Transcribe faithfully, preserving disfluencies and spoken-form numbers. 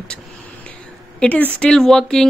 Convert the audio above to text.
It is still working.